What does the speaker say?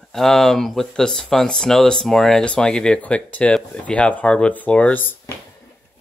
With this fun snow this morning, I just want to give you a quick tip. If you have hardwood floors,